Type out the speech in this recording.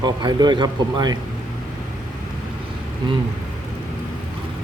ขออภัยด้วยครับผมไอ